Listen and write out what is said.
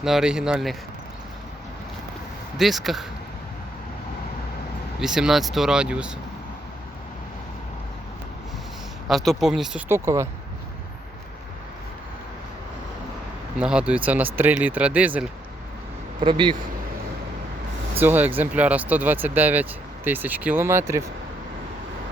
На оригінальних дисках 18 радіусу. Авто повністю стокове. Нагадую, це у нас 3 літра дизель. Пробіг цього екземпляра 129 тисяч кілометрів.